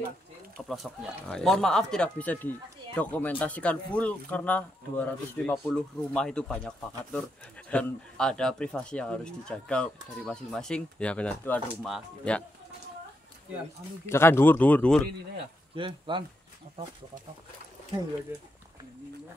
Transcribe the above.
Ke pelosoknya. Oh, iya. Mohon maaf tidak bisa didokumentasikan full karena 250 rumah itu banyak banget, Lur, dan ada privasi yang harus dijaga dari masing-masing Ya benar. tuan rumah. Ya. Jangan dur dur dur. Ya, lan. Kotok, kotok.